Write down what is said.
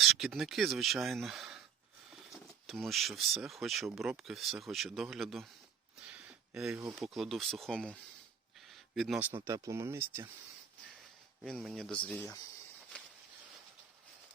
Шкідники, звичайно, тому що все хоче обробки, все хоче догляду. Я його покладу в сухому, відносно теплому місці. Він мені дозріє.